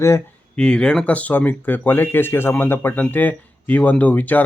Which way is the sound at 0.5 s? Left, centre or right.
Centre.